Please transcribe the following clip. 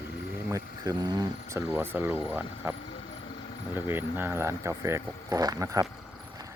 มืดครึ้มสลัวสลัวนะครับ บริเวณหน้าร้านกาแฟกกอกนะครับ